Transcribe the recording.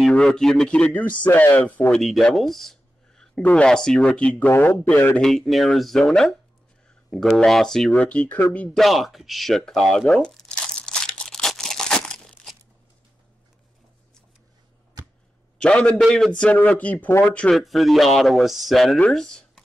Rookie of Nikita Gusev for the Devils. Glossy rookie gold, Barrett Hayton, Arizona. Glossy rookie Kirby Dach, Chicago. Jonathan Davidson rookie portrait for the Ottawa Senators.